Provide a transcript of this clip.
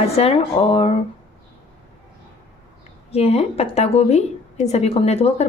गाजर और ये है पत्ता गोभी, इन सभी को हमने धोकर।